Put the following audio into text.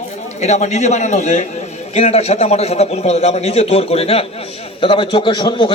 এটা আমার নিজে বানানো, যে কেনাটার সাথে আমার সাথে ভুল পড়ে, আমরা নিজে তৈরি করি না দাদা ভাই, চোখের সম্মুখে।